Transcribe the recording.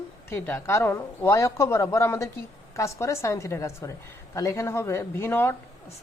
Theta, কারণ Y অক্ষ বরাবর আমাদের কি কাজ করে? সাইন থিটা কাজ করে। তাহলে এখানে হবে ভি নট।